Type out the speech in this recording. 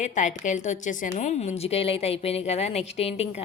తాటికాయలతో వచ్చేసాను. ముంజికాయలు అయితే అయిపోయినాయి కదా. నెక్స్ట్ ఏంటి ఇంకా?